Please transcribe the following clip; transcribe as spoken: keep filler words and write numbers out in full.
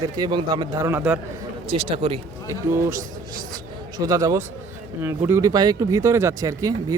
এবং দামের ধারণা দেওয়ার চেষ্টা করি। একটু সোজা যাব, গুটি গুটি পায়ে একটু ভিতরে যাচ্ছে আর কি।